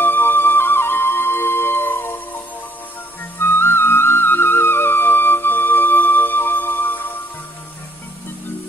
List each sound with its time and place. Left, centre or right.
0.0 s flute: left
3.3 s music: left